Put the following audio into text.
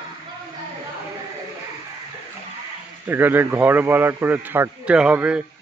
এখানে ঘর ভাড়া করে থাকতে হবে।